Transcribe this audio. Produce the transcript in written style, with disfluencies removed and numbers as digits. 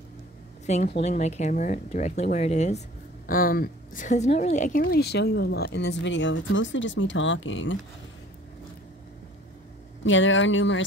thing holding my camera directly where it is. So it's not really, I can't really show you a lot in this video. It's mostly just me talking. Yeah, there are numerous